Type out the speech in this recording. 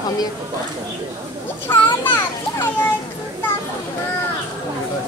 旁边。你看了，这还要知道什么？